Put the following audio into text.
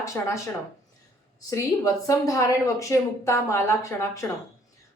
क्षणाक्षणम. श्री वत्सम धारण वक्षे मुक्ता माला क्षणाक्षणम.